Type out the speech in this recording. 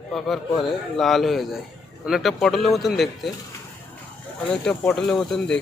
পাকার পরে লাল হয়ে যায়, অনেকটা পটলের মতন দেখতে, অনেকটা পটলের মতন দেখতে।